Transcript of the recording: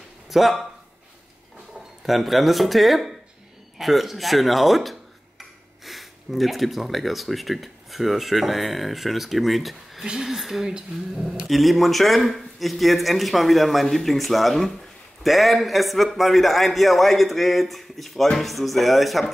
So, dein Brennnesseltee für schöne Haut. Und jetzt gibt's noch leckeres Frühstück für schönes Gemüt. Schönes Gemüt. Ihr Lieben und schön, ich gehe jetzt endlich mal wieder in meinen Lieblingsladen, denn es wird mal wieder ein DIY gedreht. Ich freue mich so sehr. Ich habe